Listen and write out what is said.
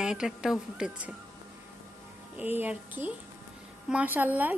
এটারটাও ফুটেছে। এই আর কি, মাশাআল্লাহ।